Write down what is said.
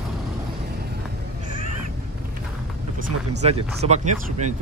Посмотрим сзади. Собак нет, чтобы меня не